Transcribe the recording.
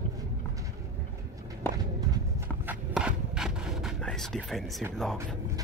Nice defensive love.